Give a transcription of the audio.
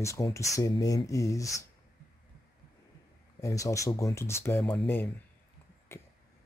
It's going to say name is, and it's also going to display my name. Okay.